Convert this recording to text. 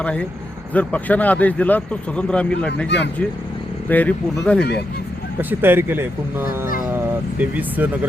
आहे. जर पक्षानं आदेश दिला तर स्वतंत्र आम्ही लढण्याची आमची तयारी पूर्ण झालेली आहे. कशी तयारी केली? एकूण 23 नगर.